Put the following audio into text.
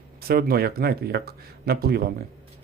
Все одно, як, знаєте, як напливами.